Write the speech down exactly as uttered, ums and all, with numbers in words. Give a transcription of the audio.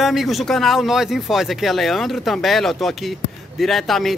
Amigos do canal Nós em Foz, aqui é Leandro Tambelli, eu tô aqui diretamente.